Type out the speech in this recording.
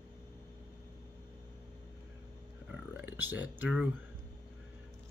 All right, is that through?